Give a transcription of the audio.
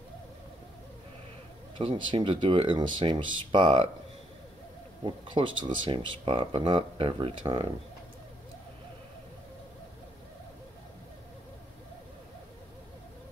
Doesn't seem to do it in the same spot. Well, close to the same spot, but not every time.